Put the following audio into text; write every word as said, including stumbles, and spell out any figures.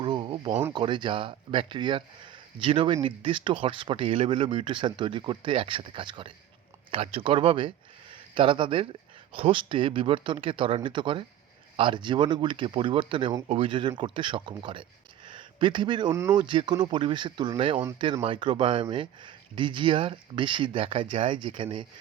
বহন করে যা ব্যাকটেরিয়ার জিনোমের নির্দিষ্ট হটস্পটে এলোমেলো মিউটেশন তৈরি করতে একসাথে কাজ করে। কার্যকরভাবে তারা তাদের হোস্টে বিবর্তনকে ত্বরান্বিত করে আর জীবাণুগুলিকে পরিবর্তন এবং অভিযোজন করতে সক্ষম করে। পৃথিবীর অন্য যে কোনো পরিবেশের তুলনায় অন্ত্রের মাইক্রোবায়োমে ডিজিআর বেশি দেখা যায়, যেখানে।